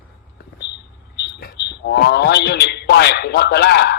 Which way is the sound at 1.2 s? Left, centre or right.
Left.